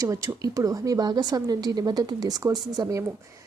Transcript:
ఇప్పుడు మీ భాగస్వామి నుంచి నిబద్ధతను తీసుకోవాల్సిన సమయము.